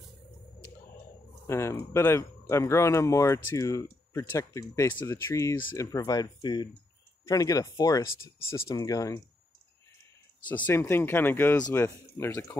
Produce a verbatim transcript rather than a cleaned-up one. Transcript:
Um, but I've, I'm growing them more to protect the base of the trees and provide food. I'm trying to get a forest system going. So same thing kinda goes with, there's a corn.